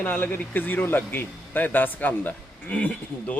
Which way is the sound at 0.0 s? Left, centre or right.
Left.